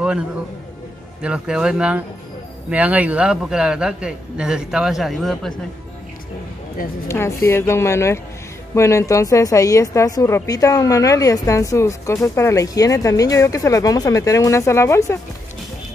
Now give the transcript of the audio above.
Jóvenes, de los que hoy me han ayudado, porque la verdad que necesitaba esa ayuda, pues. Así es, don Manuel. Bueno, entonces ahí está su ropita, don Manuel, y están sus cosas para la higiene también. Yo digo que se las vamos a meter en una sola bolsa.